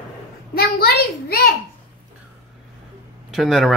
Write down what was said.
Then what is this? Turn that around.